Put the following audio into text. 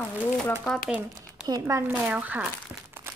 2 ลูก แล้วก็เป็น headband แมวค่ะ